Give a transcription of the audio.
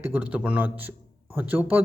গুরুত্বপূর্ণ হচ্ছে।